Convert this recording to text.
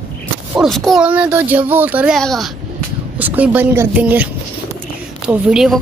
और उसको उड़ने तो जब वो उतर जाएगा उसको ही बंद कर देंगे। तो वीडियो को।